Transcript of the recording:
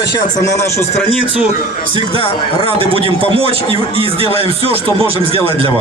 Обращаться на нашу страницу. Всегда рады будем помочь и сделаем все, что можем сделать для вас.